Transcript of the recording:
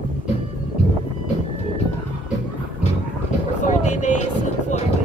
40 days and 40